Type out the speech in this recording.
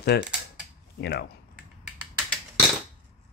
It, you know.